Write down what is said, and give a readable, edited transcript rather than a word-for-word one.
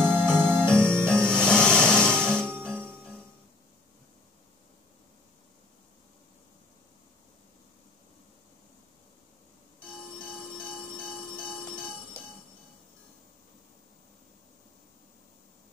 (no speech)